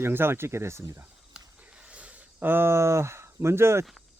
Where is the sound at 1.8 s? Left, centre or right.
Right.